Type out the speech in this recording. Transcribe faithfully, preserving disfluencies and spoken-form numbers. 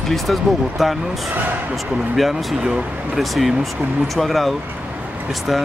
Ciclistas bogotanos, los colombianos y yo recibimos con mucho agrado esta